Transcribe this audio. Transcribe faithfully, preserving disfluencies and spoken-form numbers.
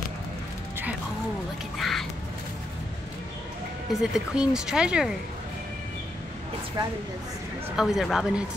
Try, oh, look at that. Is it the Queen's treasure? It's Robin Hood's treasure. Oh, is it Robin Hood's?